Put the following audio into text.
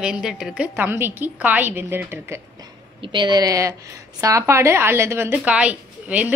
வெந்துட்டுருக்கு, தம்பிக்கு காய் வெந்துட்டுருக்கு. இப்போ இதை சாப்பாடு அல்லது வந்து காய் வெந்து.